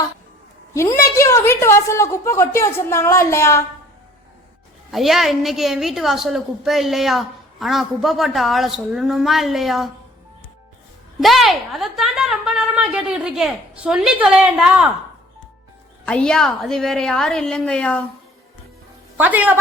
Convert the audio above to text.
இன்னைக்கு உன் வீட்டு வாசல்ல குப்பை கொட்டி வச்சிருந்தாங்களா இல்லையா? ஐயா, இன்னைக்கு என் வீட்டு வாசல்ல குப்பை இல்லையா? ஆனா குப்பை போட்ட ஆளை சொல்லணுமா இல்லையா? டேய், அதைத்தாண்டா ரொம்ப நேரமா கேட்டுக்கிட்டு இருக்கேன், சொல்லி தொலையேண்டா. ஐயா, அது வேற யாரும் இல்லைங்கய்யா. பாத்தீங்களா?